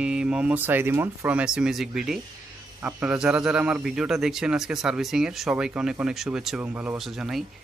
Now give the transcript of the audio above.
Mohammad Saeed Emon from SE music BD. আপনারা যারা যারা আমার ভিডিওটা দেখছেন আজকে সার্ভিসিংয়ের, সবাইকে অনেক অনেক শুভেচ্ছা এবং ভালোবাসা জানাই।